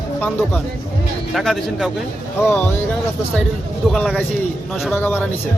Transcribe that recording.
পান দোকান। টাকা দিয়েছেন কাউকে? ও, এখানে রাস্তার সাইডে দোকান লাগাইছি, 900 টাকা ভাড়া নিছে।